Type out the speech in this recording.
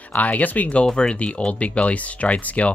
I guess we can go over the old Bigbelly stride skill.